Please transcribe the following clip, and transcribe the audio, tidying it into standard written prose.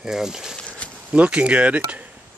And looking at it,